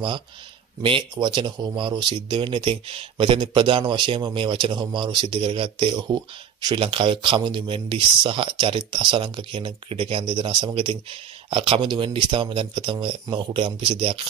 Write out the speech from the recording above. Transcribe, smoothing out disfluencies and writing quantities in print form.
මේ වචන හුවමාරුව සිද්ධ වෙන්නේ. ඉතින් මෙතනදී ප්‍රධාන වශයෙන්ම මේ වචන හුවමාරුව සිද්ධ කරගත්තේ ඔහු ශ්‍රී ලංකාවේ කමිඳු මෙන්ඩිස් සහ චරිත් අසලංක කියන ක්‍රීඩකයන් දෙදෙනා සමග. ඉතින් කමිඳු මෙන්ඩිස් තමයි මෙතන ප්‍රථමම ඔහුට යම්කිසි දෙයක්